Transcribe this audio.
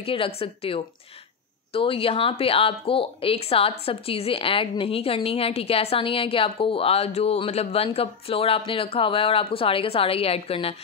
के रख सकते हो। तो यहाँ पे आपको एक साथ सब चीज़ें ऐड नहीं करनी है, ठीक है। ऐसा नहीं है कि आपको जो मतलब 1 कप फ्लोर आपने रखा हुआ है और आपको सारे का सारा ही ऐड करना है।